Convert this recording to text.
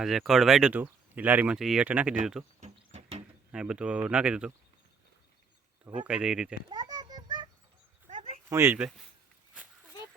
જે ખડ વાઢ્યું હતું એ લારીમાંથી એ હેઠળ નાખી દીધું હતું, એ બધું નાખી દીધું તો સુકાઈ જાય એ રીતે. હું યશભાઈ?